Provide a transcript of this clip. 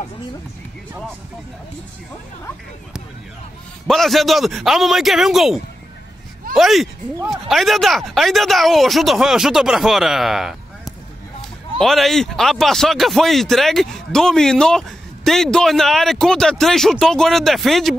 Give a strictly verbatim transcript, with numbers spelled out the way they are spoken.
Bora, Zé Eduardo. A mamãe quer ver um gol. Oi! Ainda dá, ainda dá. Oh, chutou, chutou pra fora. Olha aí, a paçoca foi entregue, dominou. Tem dois na área, contra três, chutou, o goleiro defende.